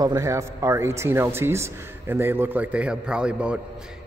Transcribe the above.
12.5 R18 LTs, and they look like they have probably about